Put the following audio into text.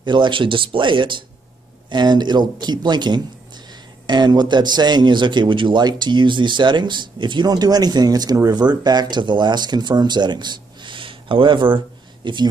It'll actually display it, and it'll keep blinking. And what that's saying is, okay, would you like to use these settings? If you don't do anything, it's going to revert back to the last confirmed settings. However, if you